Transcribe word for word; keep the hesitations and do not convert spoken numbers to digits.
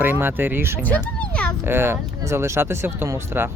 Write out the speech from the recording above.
Приймати рішення, е, залишатися в тому страху.